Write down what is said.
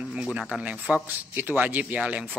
Menggunakan lem Fox itu wajib ya, lem.